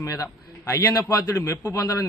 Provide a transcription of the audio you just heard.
మీద అయ్యన్న పాత్రుడు మెప్పు పొందాలని.